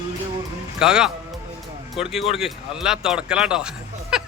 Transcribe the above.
കാക്ക കൊടുക്കി കൊടുക്കി, നല്ല തുടക്കലാട്ടോ.